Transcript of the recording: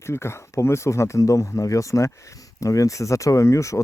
Kilka pomysłów na ten dom na wiosnę, no więc zacząłem już od